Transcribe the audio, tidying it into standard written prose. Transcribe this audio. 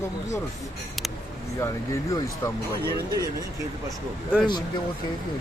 Buluyoruz. Yani geliyor İstanbul'a. Yerinde yemenin keyfi başka oluyor. Evet, şimdi o keyfi.